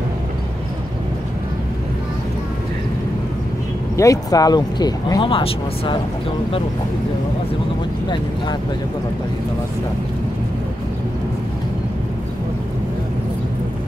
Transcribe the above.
Ja, itt szállunk ki. Mi? Ha máshol szállunk ki, mert ott azért mondom, hogy menjünk át, megy a Galata híd alatt.